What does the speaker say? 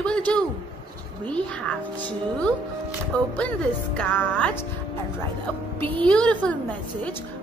Will do? We have to open this card and write a beautiful message.